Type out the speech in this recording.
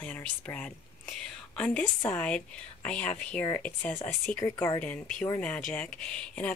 Planner spread. On this side, I have here, it says A Secret Garden, Pure Magic, and I've